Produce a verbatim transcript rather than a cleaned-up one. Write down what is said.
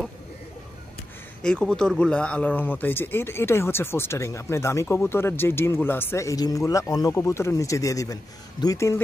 এই কবুতরগুলা আল্লাহর রহমতে এই যে এটাই হচ্ছে ফোস্টারিং। আপনি দামি কবুতরের যে ডিমগুলো আছে এই ডিমগুলা অন্য কবুতরের নিচে দিয়ে দিবেন, দুই তিন দিন।